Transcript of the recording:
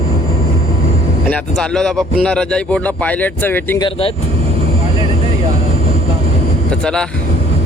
आणि आता चाललो होतो आपण पुन्हा रजाई पोर्टला, पायलटचं वेटिंग करत आहेत. तर चला.